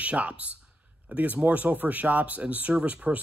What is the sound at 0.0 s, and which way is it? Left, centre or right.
Speech, centre.